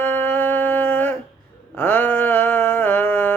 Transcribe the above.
આ.